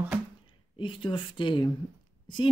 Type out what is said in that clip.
Ich durfte sie